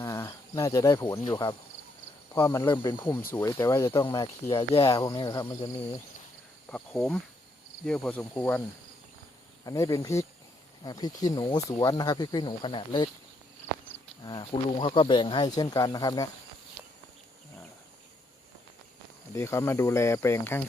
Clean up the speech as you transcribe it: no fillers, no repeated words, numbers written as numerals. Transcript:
น่าจะได้ผลอยู่ครับ เพราะมันเริ่มเป็นพุ่มสวย แต่ว่าจะต้องมาเคลียร์หญ้าพวกนี้ครับ มันจะมี ผักขม เยอะพอสมควร อันนี้เป็นพริก พริกขี้หนูสวนนะครับพริกขี้หนูขนาดเล็ก คุณลุงเขาก็แบ่งให้เช่นกันนะครับเนี่ย ดีเขามาดูแลแปลงข้าง